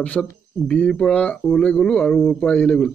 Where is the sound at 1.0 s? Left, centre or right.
Centre.